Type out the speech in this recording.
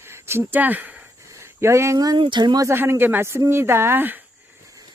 진짜 여행은 젊어서 하는 게 맞습니다.